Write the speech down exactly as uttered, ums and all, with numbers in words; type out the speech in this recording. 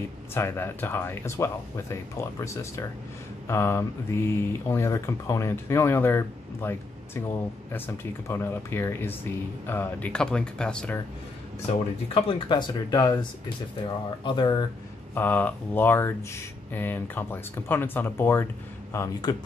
Tie that to high as well with a pull-up resistor. Um, the only other component, the only other like single S M T component up here is the uh, decoupling capacitor. So what a decoupling capacitor does is if there are other uh, large and complex components on a board, um, you could